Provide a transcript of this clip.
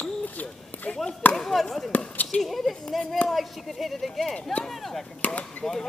It was It was. She hit it and then realized she could hit it again. No. Second thoughts.